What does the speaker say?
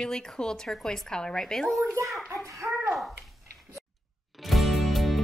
Really cool turquoise color, right, Bailey? Oh yeah, a turtle.